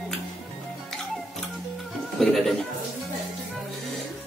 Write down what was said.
Bagi dadanya.